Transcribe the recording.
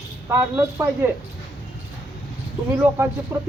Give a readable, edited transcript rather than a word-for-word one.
काढलंच पाहिजे. तुम्ही लोकांचे प्रति.